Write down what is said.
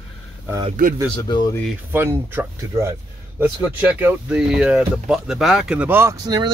Good visibility, fun truck to drive. Let's go check out the back and the box and everything.